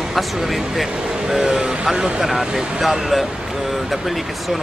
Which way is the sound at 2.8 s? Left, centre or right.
Centre.